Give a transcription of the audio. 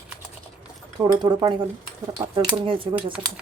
थोडं थोडं पाणी घालून जरा पातळ करून घ्यायचं भज्यासारखं.